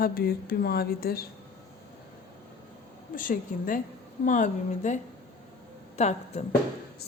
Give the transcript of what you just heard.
Büyük bir mavidir. Bu şekilde mavimi de taktım.